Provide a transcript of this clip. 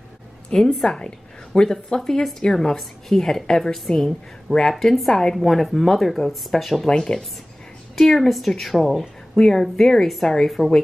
Inside were the fluffiest earmuffs he had ever seen, wrapped inside one of Mother Goat's special blankets. "Dear Mr. Troll, we are very sorry for waking